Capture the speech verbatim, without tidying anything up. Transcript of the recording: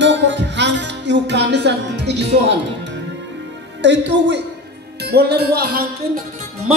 Hanq ihukaanisan igisohan. Ituwi bolan wa hanqin.